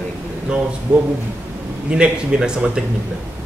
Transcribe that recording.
Non, boobu li nekk ci biir nag sama technique la.